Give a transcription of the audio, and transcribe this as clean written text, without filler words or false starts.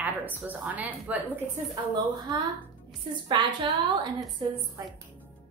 Address was on it, but look, it says Aloha, it says fragile, and it says like